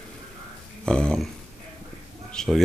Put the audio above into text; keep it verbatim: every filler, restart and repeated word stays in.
Um, so yeah.